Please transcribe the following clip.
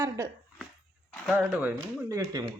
Card. Card होय, मी म्हणलं ATM.